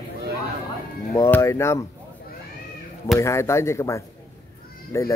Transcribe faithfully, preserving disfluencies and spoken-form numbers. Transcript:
mười năm, mười hai tới nha các bạn. Đây là.